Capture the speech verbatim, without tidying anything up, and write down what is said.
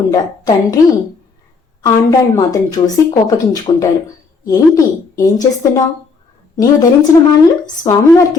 తండ్రి ఆండాళ్ మాతను చూసి కోపగించుకుంటారు. ఏంటి, ఏం చేస్తున్నావు? నీవు ధరించిన మాలలు స్వామివారికి.